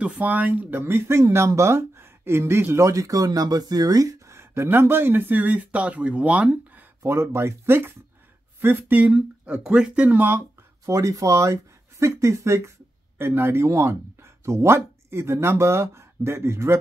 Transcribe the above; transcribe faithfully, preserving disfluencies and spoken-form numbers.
To find the missing number in this logical number series. The number in the series starts with one, followed by six, fifteen, a question mark, forty-five, sixty-six, and ninety-one. So what is the number that is